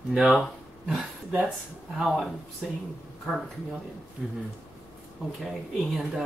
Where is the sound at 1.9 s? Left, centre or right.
Centre.